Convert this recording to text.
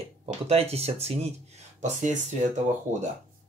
Попытайтесь оценить последствия этого хода.